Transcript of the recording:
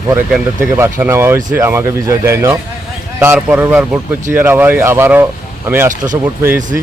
পরে কেন্দ্র থেকে বাক্সা নেওয়া হয়েছে, আমাকে বিজয় দেয় না। তারপরের বার ভোট করছি আর আবারও আমি 800 ভোট পেয়েছি।